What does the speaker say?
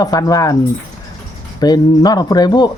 ฝันว่าเป็นนอนของผู้ใดบุ